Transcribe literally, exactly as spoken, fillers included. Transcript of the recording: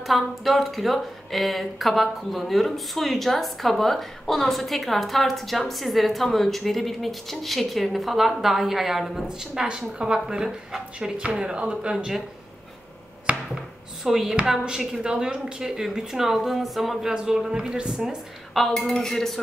Tam dört kilo e, kabak kullanıyorum. Soyacağız kabağı. Ondan sonra tekrar tartacağım. Sizlere tam ölçü verebilmek için, şekerini falan daha iyi ayarlamanız için. Ben şimdi kabakları şöyle kenara alıp önce soyayım. Ben bu şekilde alıyorum ki bütün aldığınız zaman biraz zorlanabilirsiniz. Aldığınız yere